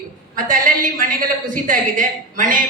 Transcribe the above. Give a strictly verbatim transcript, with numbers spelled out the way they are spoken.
ಮತ್ತೆ ಅಲ್ಲಲ್ಲಿ ಮನೆಗಳ ಕುಸಿತ ಆಗಿದೆ ಮನೆ.